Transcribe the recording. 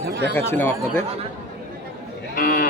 দেখাচ্ছিলাম আপনাদের।